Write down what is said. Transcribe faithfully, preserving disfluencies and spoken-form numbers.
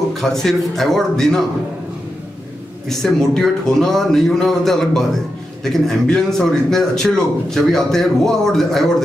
सिर्फ अवार्ड देना, इससे मोटिवेट होना नहीं होना तो अलग बात है, लेकिन एम्बियंस और इतने अच्छे लोग जब भी आते हैं वो अवार्ड अवार्ड।